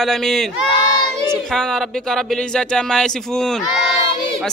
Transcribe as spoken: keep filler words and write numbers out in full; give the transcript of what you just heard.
العالمين. سبحان ربك رب العزة عما يصفون.